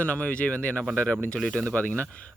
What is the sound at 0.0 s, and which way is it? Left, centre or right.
Speech, left.